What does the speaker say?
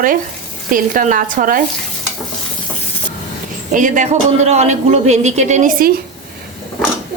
তেলটা না ছড়ায়। এই যে দেখো বন্ধুরা, অনেকগুলো ভেন্ডি কেটে নিছি।